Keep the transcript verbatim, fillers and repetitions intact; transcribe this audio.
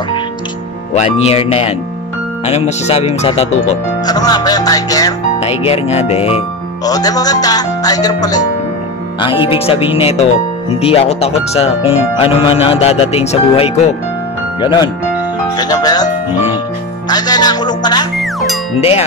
One year na yan. Anong masasabi mo sa tattoo ko? Ano nga ba yan, tiger? Tiger nga, de. O, di maganda. Tiger pala eh. Ang ibig sabihin nito, hindi ako takot sa kung ano man ang dadating sa buhay ko. Ganon. Ganyan ba yan? Mm. Ay, dahil nakulong ka na? Hindi ah.